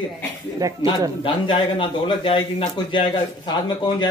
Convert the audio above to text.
ना धन जाएगा, ना दौलत जाएगी, ना कुछ जाएगा, साथ में कौन जाएगा?